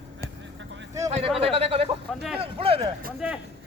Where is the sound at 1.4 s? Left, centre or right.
Right.